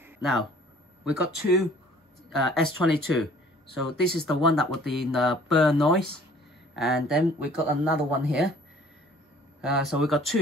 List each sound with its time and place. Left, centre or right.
0.0 s a sound: centre
1.0 s speech: centre
4.3 s speech: centre
9.6 s speech: centre